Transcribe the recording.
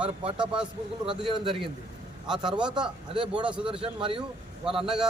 వారి పట్టా పాస్బుక్లు రద్దు చేయడం జరిగింది. ఆ తర్వాత అదే బోడా సుదర్శన్ మరియు వాళ్ళ అన్నగారు.